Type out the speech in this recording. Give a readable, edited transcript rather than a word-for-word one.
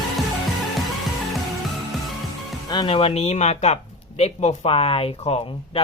ในวันนี้มากับ deck profile ของ